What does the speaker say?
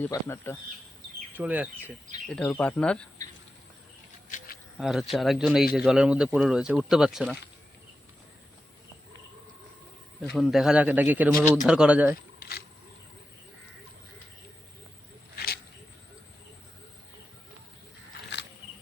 যে পার্টনারটা চলে যাচ্ছে। এটা ওর পার্টনার। আর হচ্ছে আরেকজন এই যে জলের মধ্যে পড়ে রয়েছে, উঠতে পারছে না। এখন দেখা যাক এটাকে কিরমভাবে উদ্ধার করা যায়।